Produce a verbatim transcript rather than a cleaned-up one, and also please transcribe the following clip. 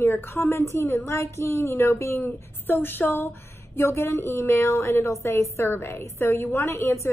You're commenting and liking, you know, being social, you'll get an email and it'll say survey. So you wanna answer